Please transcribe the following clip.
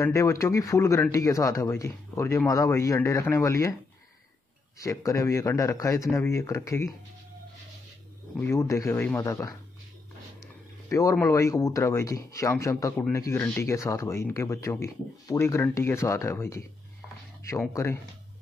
अंडे बच्चों की फुल गारंटी के साथ है भाई जी। और ये मादा भाई जी अंडे रखने वाली है, चेक करें, अभी एक अंडा रखा है इसने, अभी एक रखेगी। वजूद देखे भाई मादा का, प्योर मलवाई कबूतर है भाई जी। शाम शाम तक उड़ने की गारंटी के साथ भाई, इनके बच्चों की पूरी गारंटी के साथ है भाई जी। शौक करें।